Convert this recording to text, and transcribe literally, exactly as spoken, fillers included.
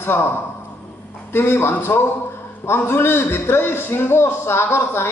छ। तिमी भन्छौ, अन्जुली भित्रै सिङ्गो सागर।